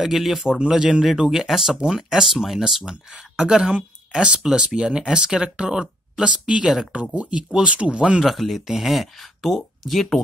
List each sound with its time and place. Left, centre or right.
0.0 s speech: centre; by 8.2 s right
8.2 s speech: centre